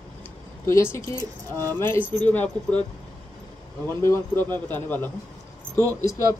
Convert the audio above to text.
तो जैसे कि मैं इस वीडियो में आपको पूरा one by one पूरा मैं बताने वाला हूँ। तो इस पर आप।